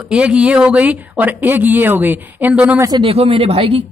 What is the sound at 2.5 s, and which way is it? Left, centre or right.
Speech, right.